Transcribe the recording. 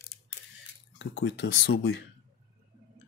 Какой-то особый.